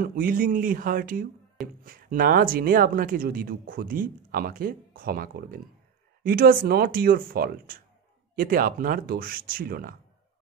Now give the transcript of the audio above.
Unwillingly hurt you. না জেনে আপনাকে যদি দুঃখ দিই, আমাকে ক্ষমা করবেন। It was not your fault. এতে আপনার দোষ ছিল না।